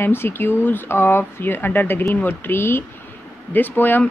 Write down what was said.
MCQs of Under the Greenwood Tree. This poem